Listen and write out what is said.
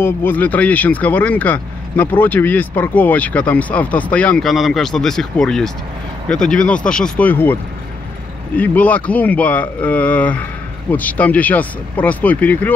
Возле Троещинского рынка напротив есть парковочка, там автостоянка, она там, кажется, до сих пор есть. Это 96-й год. И была клумба, вот там, где сейчас простой перекресток.